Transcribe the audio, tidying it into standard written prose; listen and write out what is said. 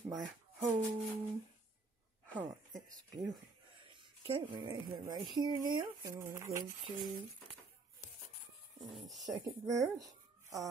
My whole heart. It's beautiful. Okay, we're right here now, and we're going to go to the second verse.